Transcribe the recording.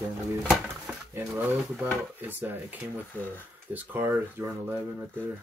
Jordan release. And what I like about is that it came with this card, Jordan 11 right there.